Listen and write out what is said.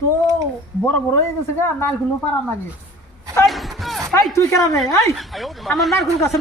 তো বড় বড় হয়ে গেছে গা, নারকেলও পারা লাগে। এই, এই তুই কেন রে? এই আমার নারকেল গাছের।